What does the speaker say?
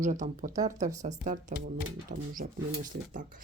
Вже там потерте, все стерте, воно там вже не нослів так.